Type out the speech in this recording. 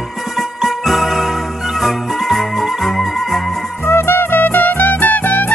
(no speech)